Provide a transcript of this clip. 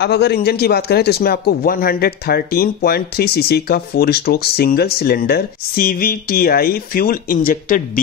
अब अगर इंजन की बात करें तो इसमें आपको 113.3 सीसी का 4 stroke single cylinder CVTI fuel injected